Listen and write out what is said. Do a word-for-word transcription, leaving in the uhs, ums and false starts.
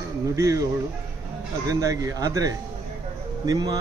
ನುಡಿಯುವವಳು. ಅದರಿಂದಾಗಿ ಆದರೆ ನಿಮ್ಮ.